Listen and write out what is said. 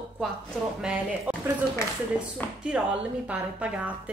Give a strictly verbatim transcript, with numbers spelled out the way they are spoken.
Quattro mele. Ho preso queste del Sud Tirol, mi pare pagate.